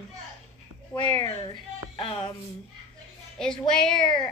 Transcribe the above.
Where is where.